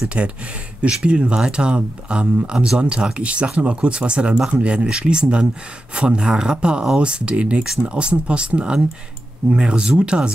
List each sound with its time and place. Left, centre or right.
0.2 s speech: right